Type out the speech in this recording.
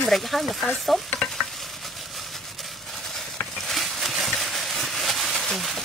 ម្រេចហើយម្សៅស៊ុប។